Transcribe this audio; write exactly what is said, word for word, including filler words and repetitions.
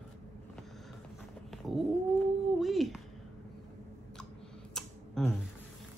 Ooh-wee. Mm.